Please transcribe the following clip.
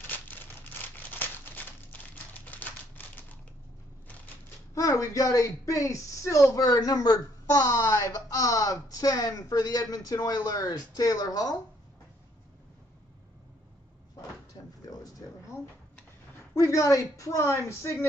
All right, we've got a base silver numbered 5 of 10 for the Edmonton Oilers, Taylor Hall. 5 of 10 for the Oilers, Taylor Hall. We've got a prime signature.